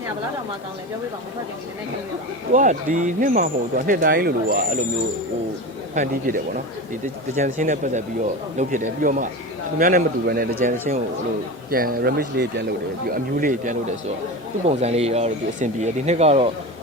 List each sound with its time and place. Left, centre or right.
2.5 s speech: right
5.9 s speech: right